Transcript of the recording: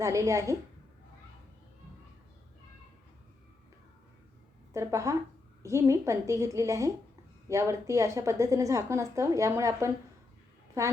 झालेले आहे. तर पहा, ही मी पंती घेतलेली आहे. यावरती अशा पद्धतीने झाकण असतं, यामुळे आपण फॅन.